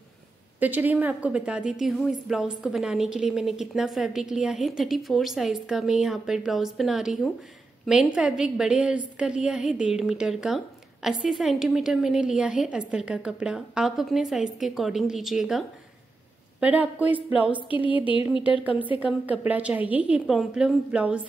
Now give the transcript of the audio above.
तो चलिए मैं आपको बता देती हूँ इस ब्लाउज़ को बनाने के लिए मैंने कितना फैब्रिक लिया है। 34 साइज़ का मैं यहाँ पर ब्लाउज़ बना रही हूँ। मेन फैब्रिक बड़े अर्ज़ का लिया है 1.5 मीटर का। 80 सेंटीमीटर मैंने लिया है अस्तर का कपड़ा। आप अपने साइज़ के अकॉर्डिंग लीजिएगा, पर आपको इस ब्लाउज़ के लिए 1.5 मीटर कम से कम कपड़ा चाहिए। ये पॉम्पलम ब्लाउज़।